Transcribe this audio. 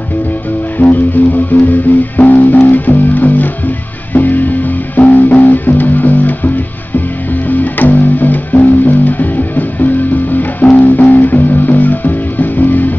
(no speech)